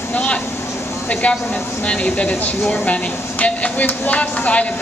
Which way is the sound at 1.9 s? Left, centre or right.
Left.